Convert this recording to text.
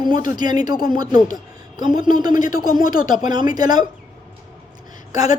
कमवत होती आणि तो कमवत नव्हता. कमवत नव्हता म्हणजे तो कमवत होता, पण आम्ही त्याला कागद.